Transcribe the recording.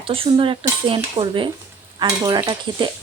এত সুন্দর একটা সেন্ট করবে আর বড়াটা খেতে।